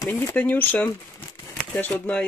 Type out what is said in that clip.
Мені Танюша, теж одна.